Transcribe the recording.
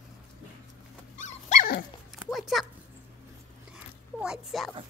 What's up? What's up?